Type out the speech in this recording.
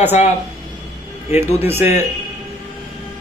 सा एक दो दिन से।